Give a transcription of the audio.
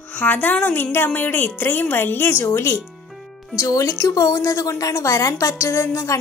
അതാണോ നിന്റെ അമ്മയുടെ ഇത്രയും വലിയ ജോലി? ജോലിക്കു പോകുന്നത് കൊണ്ടാണ് വരാൻ പറ്റുന്നതെന്ന്.